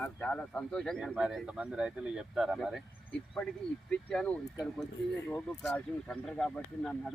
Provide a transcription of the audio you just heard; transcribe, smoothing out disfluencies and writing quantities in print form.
నాకు చాలా సంతోషంగా మీరు మరి ఎంతమంది రైతులు చెప్తారా మరి? ఇప్పటికీ ఇప్పించాను. ఇక్కడికి వచ్చి road crossing centre కాబట్టి నన్ను.